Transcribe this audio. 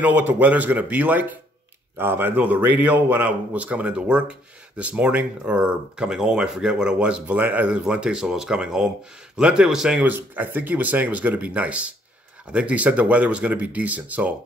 Know what the weather's going to be like. I know the radio when I was coming into work this morning or coming home, I forget what it was. Valente, so I was coming home. Valente was saying it was, I think he was saying it was going to be nice. I think he said the weather was going to be decent. So